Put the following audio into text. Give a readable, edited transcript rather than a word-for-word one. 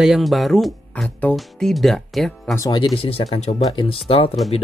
Yang baru atau tidak ya. Langsung aja di sini saya akan coba install terlebih